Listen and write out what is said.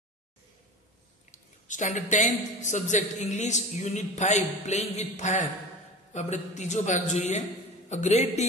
Standard 10th, subject English, unit 5, Playing with Fire. આપણે ત્રીજો ભાગ જોઈએ. A great.